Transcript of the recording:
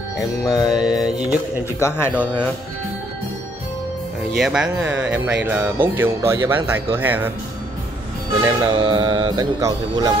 Em duy nhất em chỉ có hai đôi thôi ha. Giá bán em này là 4 triệu một đôi, giá bán tại cửa hàng ha. Anh em nào có nhu cầu thì vui lòng.